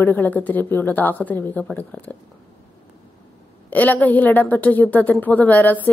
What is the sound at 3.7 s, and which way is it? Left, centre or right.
A woman's voice, centre.